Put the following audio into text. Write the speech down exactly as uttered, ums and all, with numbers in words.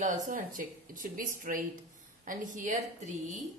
Also and check. It should be straight. And here three.